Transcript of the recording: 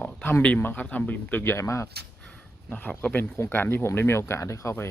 ทำบิมมั้งครับทำบิมตึกใหญ่มาก นะครับ ก็เป็นโครงการที่ผมได้มีโอกาสได้เข้าไป